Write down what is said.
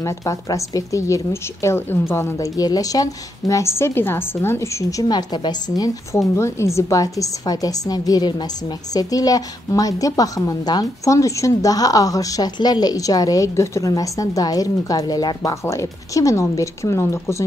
Mətbuat prospekti 23L ünvanında yerləşən müəssisə binasının 3-cü mərtəbəsinin fondun inzibati istifadəsinə verilməsi məqsədi ilə maddi baxımından fond üçün daha ağır şərtlərlə icarəyə götürülməsinə dair müqavilələr bağlayıb. 2011-2019-cu.